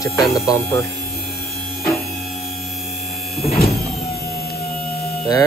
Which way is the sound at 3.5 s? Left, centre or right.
Left.